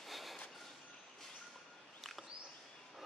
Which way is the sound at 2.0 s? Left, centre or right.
Centre.